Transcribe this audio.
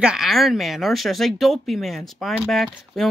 We got Iron Man, or should I say Dopey Man, spine back. We don't